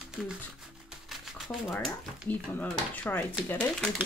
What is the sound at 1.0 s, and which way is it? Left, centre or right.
Shuffling cards, centre.